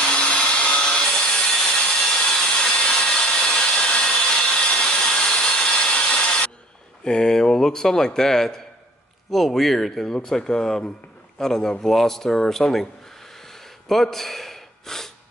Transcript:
And it will look something like that. A little weird. It looks like, I don't know, Veloster or something. But